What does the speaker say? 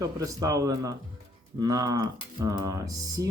Представлена на 7.